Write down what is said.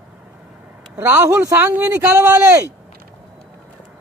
రాహుల్ సాంఘ్విని కలవాలి.